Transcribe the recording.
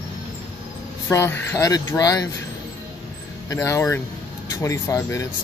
I had to drive an hour and 25 minutes.